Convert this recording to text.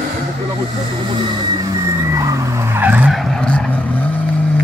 Pour que la route se remonte.